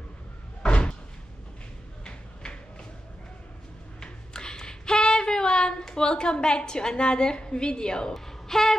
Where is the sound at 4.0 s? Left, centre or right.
Centre.